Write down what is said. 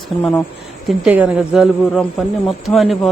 మనం తింటే కనుక జలుబు రొంప అన్నీ మొత్తం అన్నీ.